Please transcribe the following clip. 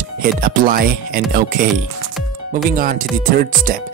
Hit apply and OK. Moving on to the third step.